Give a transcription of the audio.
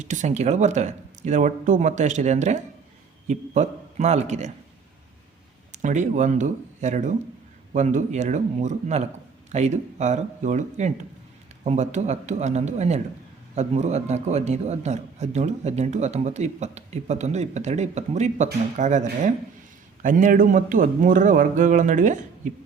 ಇಷ್ಟು ಸಂಖ್ಯೆಗಳು ಬರ್ತವೆ. ಇದರ ಒಟ್ಟು ಮೊತ್ತ ಎಷ್ಟಿದೆ ಅಂದರೆ 24ಇದೆ. ನೋಡಿ, 1 2 1 2 3 4 5 6 7 8 9 10 11 12 13 14 15 16 17 18 19 20 21 22 23 24. ಹಾಗಾದರೆ 12 ಮತ್ತು 13ರ ವರ್ಗಗಳ ನಡುವೆ.